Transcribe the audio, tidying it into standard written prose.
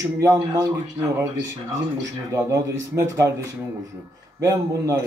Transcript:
Yandan gitmiyor kardeşim. Bizim kuşumuz daha doğrusu İsmet kardeşimin kuşu. Ben bunları